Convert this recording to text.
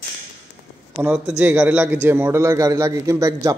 অনরাত্তে যে গাড়ি লাগে, যে মডেলর গাড়ি লাগে, কিন্তু বেক।